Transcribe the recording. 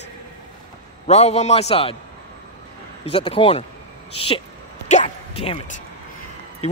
Right over on my side. He's at the corner. Shit. God damn it.